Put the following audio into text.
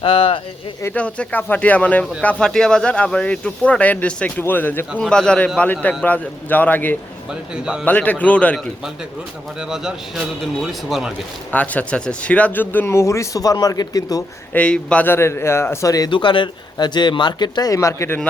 এটা হচ্ছে কাফাটিয়া, মানে কাফাটিয়া বাজার। আবার একটু পুরোটা অ্যাড্রেসটা একটু বলে দেন যে কোন বাজারে বালিরটেক যাওয়ার আগে, বালিরটেক রোড আর কি। বালিরটেক রোড, কাফাটিয়া বাজার, সিরাজউদ্দিন মুহুরী সুপার মার্কেট। আচ্ছা আচ্ছা আচ্ছা, সিরাজউদ্দিন মুহুরী সুপার মার্কেট কিন্তু এই বাজারের, সরি এই দোকানের যে মার্কেটটা, এই মার্কেটের নাম।